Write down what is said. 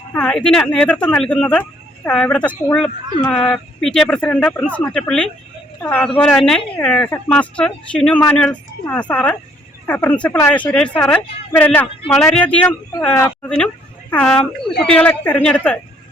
ഇതിന് നേതൃത്വം നൽകുന്നത് ഇവിടുത്തെ school PTA president Prince Mattappally, അതുപോലെ തന്നെ head master Shinu manual sir, പ്രിൻസിപ്പളായ Suresh sir, ഇവരെല്ലാം വളരെയധികം അതിനും കുട്ടികളെ തിരഞ്ഞെടുത്ത്.